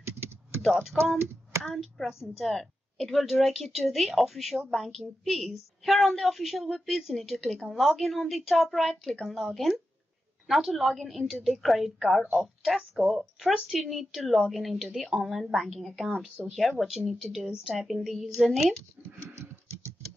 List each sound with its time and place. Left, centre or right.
0.6 s speech: centre
2.3 s a woman's voice: centre